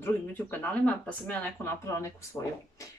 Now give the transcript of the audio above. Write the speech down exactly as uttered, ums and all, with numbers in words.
Drugim YouTube kanalima, pa sam ja neko napravila neku svoju.